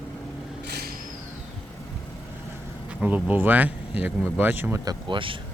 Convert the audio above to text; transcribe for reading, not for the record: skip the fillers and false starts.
Лобове, як ми бачимо, також.